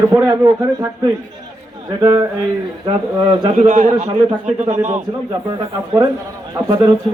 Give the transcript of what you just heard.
এরপরে আমি ওখানে থাকতেই, যেটা এই জাতীয় জাদুঘরের সামনে থাকতে কিন্তু আমি বলছিলাম যে আপনারা একটা কাজ করেন, আপনাদের হচ্ছে।